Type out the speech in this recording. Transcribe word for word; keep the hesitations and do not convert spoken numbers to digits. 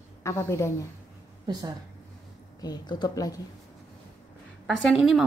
Apa bedanya? Besar. Oke, tutup lagi. Pasien ini mau